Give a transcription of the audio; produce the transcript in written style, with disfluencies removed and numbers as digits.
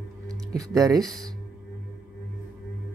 If there is.